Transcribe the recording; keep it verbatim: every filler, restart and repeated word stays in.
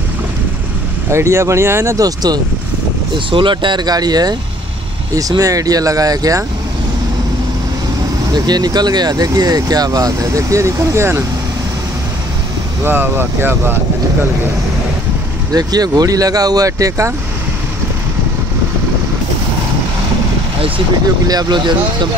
Idea बढ़िया है ना दोस्तों। ये सोलह टायर गाड़ी है, इसमें आइडिया लगाया क्या। देखिए निकल गया, देखिए क्या बात है, देखिए निकल गया ना, वाह वाह क्या बात है, निकल गया। देखिए घोड़ी लगा हुआ है टेका। ऐसी वीडियो के लिए आप लोग जरूर।